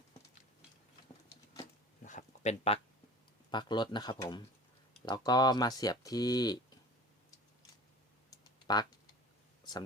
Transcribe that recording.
นะครับเป็นปลั๊กรถนะครับผม แล้วก็มาเสียบที่ ปลั๊ก สำ